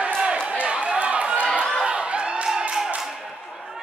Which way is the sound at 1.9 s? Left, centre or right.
Right.